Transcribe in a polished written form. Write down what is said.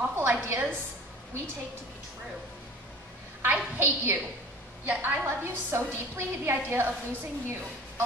Awful ideas we take to be true. I hate you, yet I love you so deeply, the idea of losing you.